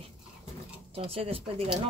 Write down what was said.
Entonces después diga, no,